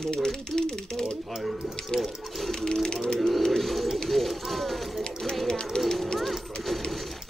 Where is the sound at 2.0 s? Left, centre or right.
Centre.